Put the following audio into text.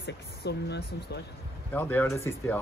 Seks som står. Ja, det er det siste jeg.